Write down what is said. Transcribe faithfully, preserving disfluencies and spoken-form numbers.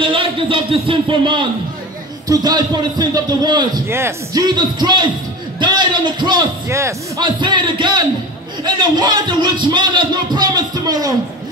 The likeness of the sinful man to die for the sins of the world. Yes. Jesus Christ died on the cross. Yes. I say it again. In a world in which man has no promise tomorrow.